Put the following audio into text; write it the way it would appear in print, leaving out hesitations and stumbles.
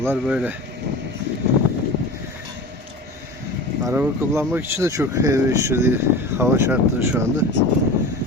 Böyle. Araba kullanmak için de çok elverişli değil hava şartları şu anda.